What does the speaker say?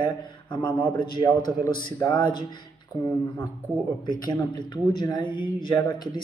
A manobra de alta velocidade com uma pequena amplitude, né, e gera aquele